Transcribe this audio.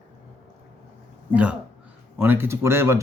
যা অনেক কিছু করে এবার।